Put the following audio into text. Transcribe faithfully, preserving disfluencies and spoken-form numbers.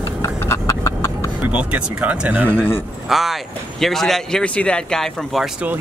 We both get some content out of it. All right. You ever see that? You ever see that guy from Barstool?